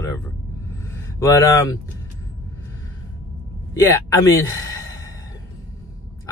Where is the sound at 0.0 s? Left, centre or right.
Centre.